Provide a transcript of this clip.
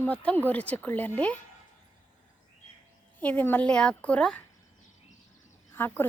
మొత్తం గోరు చిక్కుళ్ళండి. ఇది మళ్ళీ ఆకుకూర. ఆకుకూర.